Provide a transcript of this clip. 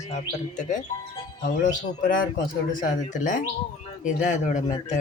சாப்பிட்றதுக்கு அவ்வளோ சூப்பராக இருக்கும் சுடு சாதத்தில். இதுதான் இதோட மெத்தட்.